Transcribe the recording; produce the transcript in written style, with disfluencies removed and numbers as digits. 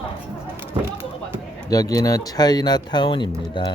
여기는 차이나타운입니다.